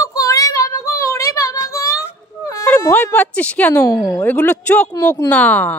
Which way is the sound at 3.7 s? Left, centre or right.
Left.